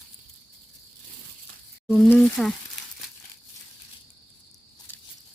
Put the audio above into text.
ตูมหนึ่งค่ะ